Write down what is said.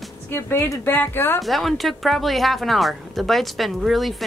Let's get baited back up. That one took probably half an hour. The bite's been really